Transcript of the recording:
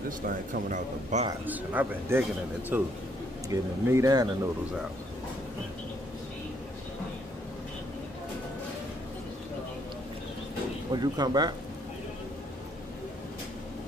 This thing coming out the box, and I've been digging in it too, getting the meat and the noodles out. Would you come back?